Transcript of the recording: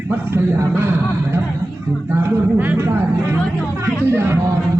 มัตยามานะครับติดตามด้วยผู้ที่ได้พิชยาพร